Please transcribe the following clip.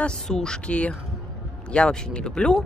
Сушки. Я вообще не люблю.